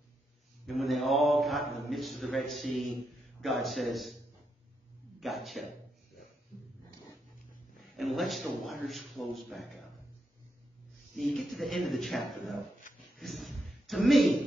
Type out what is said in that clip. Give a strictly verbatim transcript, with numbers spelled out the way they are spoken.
And when they all got in the midst of the Red Sea, God says, gotcha. And lets the waters close back up. Now you get to the end of the chapter, though. To me,